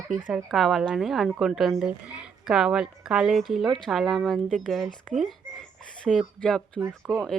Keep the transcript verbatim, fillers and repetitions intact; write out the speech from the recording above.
Officer కావాలని అనుకుంటుంది. కావాలి కాలేజీలో చాలామంది గర్ల్స్కి సేఫ్ జాబ్ చూసుకో.